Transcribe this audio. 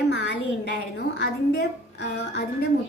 മാല ഉണ്ടായിരുന്നു. അതിന്റെ.